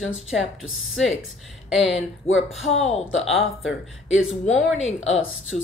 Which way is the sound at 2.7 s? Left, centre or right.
Left.